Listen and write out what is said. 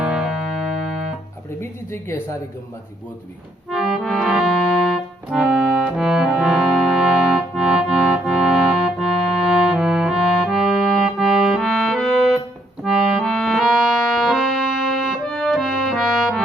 આપણે બીજી જગ્યાએ સારી ગમમાંથી ગોતવી.